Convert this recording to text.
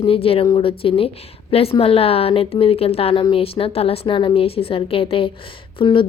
జ్వరం కూడా వచ్చింది. ప్లస్ మళ్ళీ నెత్తి మీదకి వెళ్ళి స్నానం చేసిన, తల స్నానం చేసేసరికి అయితే ఫుల్.